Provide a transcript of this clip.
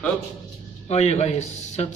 Oh, iya, kok.